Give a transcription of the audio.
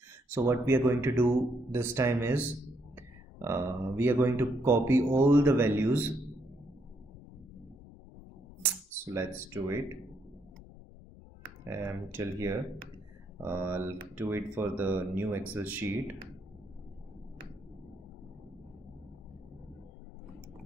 So what we are going to do this time is we are going to copy all the values. So let's do it. Till here. I'll do it for the new Excel sheet.